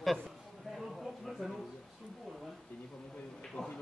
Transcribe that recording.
ทีนี้ผมไม่เคย